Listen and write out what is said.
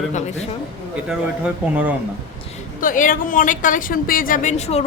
Collection. এটার wait হয় 15 আনা। তো এরকম অনেক কালেকশন পেয়ে যাবেন।